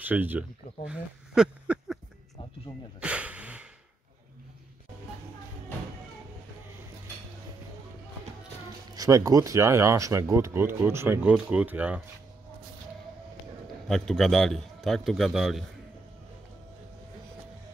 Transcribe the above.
Przyjdzie. Mikrofony, a tu żołnierze. Schmeckt gut, ja, schmeckt gut, gut, gut, schmeckt gut, gut, ja. Tak tu gadali, tak tu gadali.